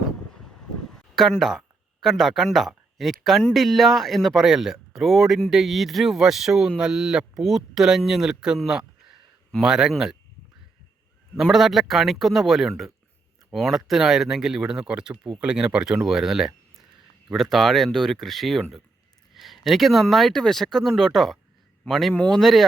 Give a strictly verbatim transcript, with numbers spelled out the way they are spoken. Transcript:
കണ്ട കണ്ട കണ്ട, ഇനി കണ്ടില്ല എന്ന് പറയല്ല്. റോഡിന്റെ ഇരുവശവും നല്ല പൂത്തുലഞ്ഞു നിൽക്കുന്ന മരങ്ങൾ നമ്മുടെ നാട്ടിലെ കണിക്കുന്ന പോലെയുണ്ട്. ഓണത്തിനായിരുന്നെങ്കിൽ ഇവിടുന്ന് കുറച്ച് പൂക്കളിങ്ങനെ പറിച്ചുകൊണ്ട് പോയായിരുന്നു അല്ലേ. ഇവിടെ താഴെ എന്തോ ഒരു കൃഷിയുണ്ട്. എനിക്ക് നന്നായിട്ട് വിശക്കുന്നുണ്ട് കേട്ടോ. മണി മൂന്നര.